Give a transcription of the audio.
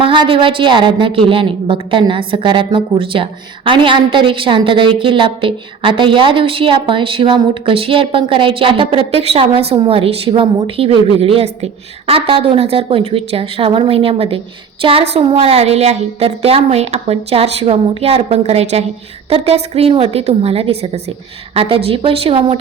महादेवाची आराधना केल्याने भक्तांना सकारात्मक ऊर्जा आणि आंतरिक शांतता देखील लाभते. आता या दिवशी आपण शिवामूठ कशी अर्पण करायची? आता प्रत्येक श्रावण सोमवारी शिवामूठ ही वेगवेगळी असते. आता 2025च्या श्रावण महिन्यामध्ये 4 सोमवार आलेले आहे, तर त्यामुळे आपण 4 शिवामूठ या अर्पण करायचे आहे. तर त्या स्क्रीनवरती तुम्हाला दिसत असेल. आता जी पण शिवामूठ